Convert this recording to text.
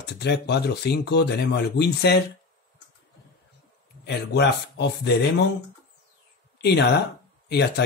3, 4, 5. Tenemos el Winzer, el Wrath of the Demon. Y nada, y hasta